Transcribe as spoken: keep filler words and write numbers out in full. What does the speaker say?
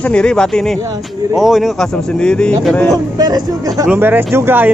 Sendiri berarti ini? Iya, sendiri. Oh, ini custom sendiri, keren. Tapi belum beres juga. Belum beres juga.